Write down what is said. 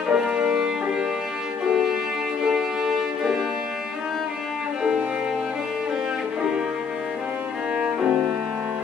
(no speech)